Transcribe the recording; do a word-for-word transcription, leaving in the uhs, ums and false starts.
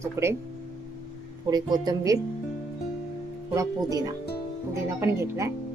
तुकडे, थोडी कोथिंबीर, थोडा पुदिना, पुदिना पण घेतलाय.